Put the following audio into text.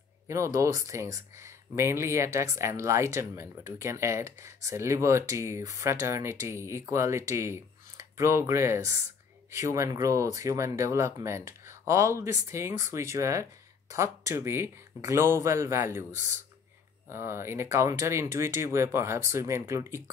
You know, those things. Mainly he attacks enlightenment, but we can add, say, liberty, fraternity, equality, progress, human growth, human development, all these things which were thought to be global values. In a counterintuitive way, perhaps we may include